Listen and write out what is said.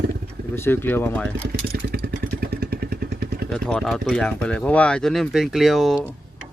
เดี๋ยวไปซื้อเกลียวมาใหม่ จะถอดเอาตัวอย่างไปเลย เพราะว่าไอ้ตัวนี้มันเป็นเกลียว